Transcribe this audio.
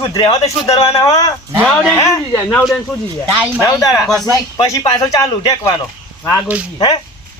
સુધરે હો તો સુધરવાના હો. નવ દાડા સુધી જાય, 9 દાડા સુધી જાય. ટાઈમ નવ દાડા. પછી પાછો ચાલુ ઢેકવાનો. વાઘોજી. હે.